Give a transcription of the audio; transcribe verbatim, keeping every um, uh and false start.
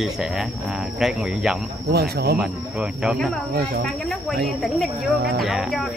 Chia sẻ à, cái nguyện vọng của của mình của hàng xóm đó. Cảm ơn ban giám đốc quay tỉnh Bình Dương đã tạo Dạ. cho.